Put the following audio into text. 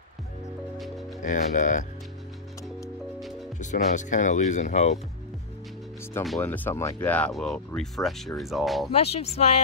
And just when I was kind of losing hope, stumble into something like that will refresh your resolve. Mushroom smile.